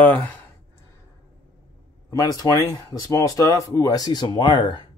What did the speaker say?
The minus 20, the small stuff. Ooh, I see some wire.